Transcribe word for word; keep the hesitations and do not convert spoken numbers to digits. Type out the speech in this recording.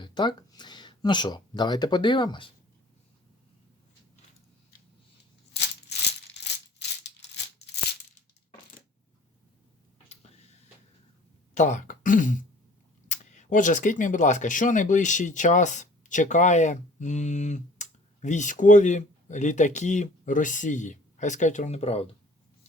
Так? Ну що, давайте подивимось. Так. Отже, скажіть мені, будь ласка, що найближчий час чекає м, військові літаки Росії? Хай скажуть вам неправду.